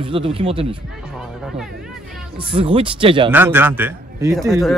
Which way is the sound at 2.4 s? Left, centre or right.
Centre.